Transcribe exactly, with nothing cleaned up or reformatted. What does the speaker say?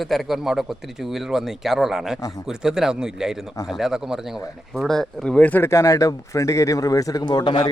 തിരക്ക് വരുമ്പോൾ അവിടെ ഒത്തിരി ടൂ വീലർ വന്ന് നിൽക്കാറുള്ളതാണ്. ഗുരുത്വത്തിനതൊന്നും ഇല്ലായിരുന്നു. അല്ലാതൊക്കെ പറഞ്ഞങ്ങ് പോയനെ. അപ്പോൾ ഇവിടെ റിവേഴ്സ് എടുക്കാനായിട്ട് ഫ്രണ്ട് കയറി റിവേഴ്സ് എടുക്കുമ്പോൾ ഓട്ടോമാറ്റിക്.